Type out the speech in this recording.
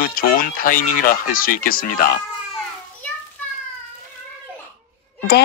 좋은 타이밍이라 할 수 있겠습니다.